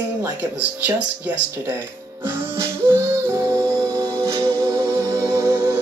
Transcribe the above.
Like it was just yesterday.